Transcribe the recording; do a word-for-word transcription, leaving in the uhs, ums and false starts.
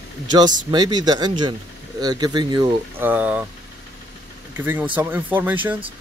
Just maybe the engine uh, giving you uh, giving you some information.